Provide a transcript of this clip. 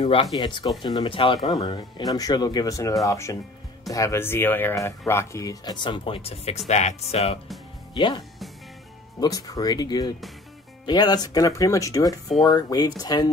Rocky head sculpt in the metallic armor, and I'm sure they'll give us another option to have a Zi-O era Rocky at some point to fix that. So, yeah, looks pretty good. But yeah, that's gonna pretty much do it for Wave 10.